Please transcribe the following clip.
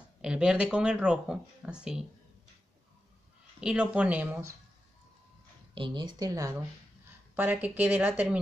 El verde con el rojo, así. Y lo ponemos en este lado para que quede la terminación.